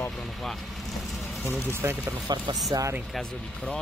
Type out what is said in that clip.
Coprono qua, giustamente per non far passare in caso di crollo.